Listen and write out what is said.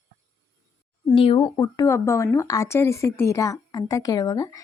ನೀವು ಹುಟ್ಟುಹಬ್ಬವನ್ನು ಆಚರಿಸಿದ್ದೀರಾ ಅಂತ ಕೇಳುವಾಗ.